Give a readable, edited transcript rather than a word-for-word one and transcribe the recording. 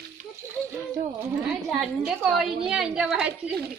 രണ്ട് കോയിനി അതിന്റെ വയറ്റിലുണ്ട്.